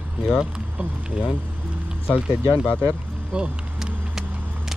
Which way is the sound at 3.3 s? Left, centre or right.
Right.